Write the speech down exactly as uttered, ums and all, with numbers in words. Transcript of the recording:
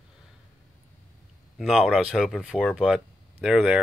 Not what I was hoping for, but they're there.